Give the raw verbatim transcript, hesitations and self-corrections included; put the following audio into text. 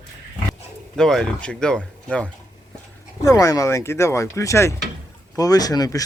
Давай, Любчик, давай, давай. Давай, маленький, давай. Включай повишену, пішли.